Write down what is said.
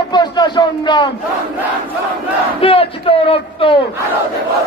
সংগ্রাম, দিয়েছি তো রক্ত।